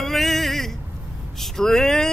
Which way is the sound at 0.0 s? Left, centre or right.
Centre.